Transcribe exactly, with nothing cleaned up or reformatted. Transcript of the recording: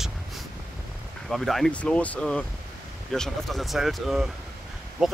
War wieder einiges los, äh, wie ja schon öfters erzählt, äh,